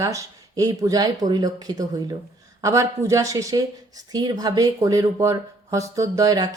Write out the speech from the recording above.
এই পূজায় পরিলক্ষিত হইল। আবার পূজা শেষে স্থিরভাবে কোলের উপর হস্তদ্বয় রাখিয়া।